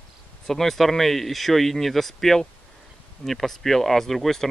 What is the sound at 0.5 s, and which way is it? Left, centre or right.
Speech, centre.